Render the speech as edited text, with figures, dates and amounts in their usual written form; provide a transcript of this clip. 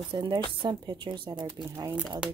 And there's some pictures that are behind other